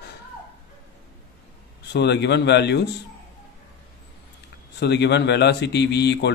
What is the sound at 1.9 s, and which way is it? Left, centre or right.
Speech, left.